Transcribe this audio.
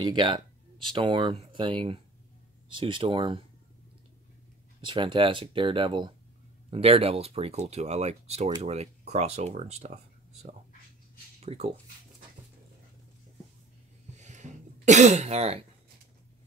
You got Storm, Thing, Sue Storm. It's fantastic. Daredevil. And Daredevil's pretty cool too. I like stories where they cross over and stuff. So, pretty cool. All right.